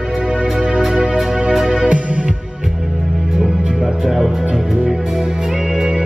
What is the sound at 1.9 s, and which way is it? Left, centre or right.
Music, right.